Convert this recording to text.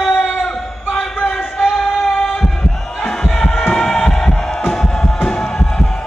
Vibration!